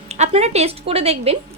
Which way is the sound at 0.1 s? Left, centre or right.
Right.